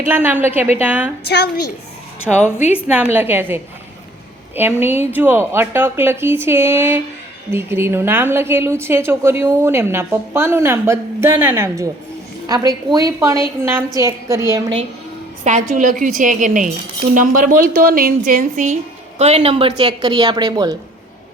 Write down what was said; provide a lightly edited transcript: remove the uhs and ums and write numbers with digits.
કેટલા નામ લખ્યા બેટા? 26. 26 નામ લખ્યા છે. એમની જુઓ, અટક લખી છે, દીકરીનું નામ લખેલું છે, છોકરીઓ ને એમના પપ્પાનું નામ, બધાના નામ જુઓ. આપણે કોઈ પણ એક નામ ચેક કરીએ, એમણે સાચું લખ્યું છે કે નહીં. તું નંબર બોલતો ને જેન્સી, કયો નંબર ચેક કરીએ આપણે? બોલ.